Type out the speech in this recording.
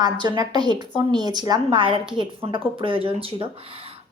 মার জন্য একটা হেডফোন নিয়েছিলাম, মায়ের আর কি হেডফোনটা খুব প্রয়োজন ছিল।